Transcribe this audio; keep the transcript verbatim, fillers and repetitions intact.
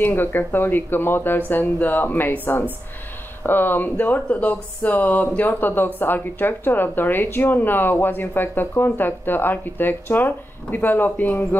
Catholic models and uh, masons. Um, the Orthodox, uh, the Orthodox architecture of the region uh, was in fact a contact architecture, developing.